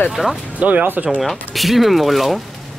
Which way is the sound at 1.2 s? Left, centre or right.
Centre.